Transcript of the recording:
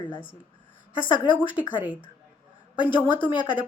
असेल. ह्या सगळ्या गोष्टी खऱ्या आहेत. पण जेव्हा तुम्ही एखाद्या